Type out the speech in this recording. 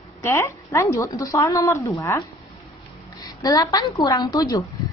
Oke, lanjut untuk soal nomor 2. 8 kurang 7.